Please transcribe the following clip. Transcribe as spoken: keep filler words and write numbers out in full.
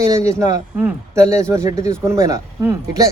నేనేం చేసిన, ఉమ్, తెల్లేశ్వరి చెట్టు తీసుకొని పోయినా. ఉమ్. ఇట్లే.